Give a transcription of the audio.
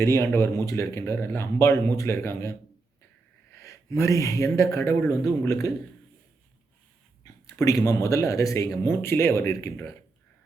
பெரிய ஆண்டவர் மூச்சில் இருக்கின்றார், இல்லை அம்பாள் மூச்சில் இருக்காங்க. இது மாதிரி எந்த கடவுள் வந்து உங்களுக்கு பிடிக்குமா முதல்ல அதை செய்யுங்க. மூச்சிலே அவர் இருக்கின்றார்.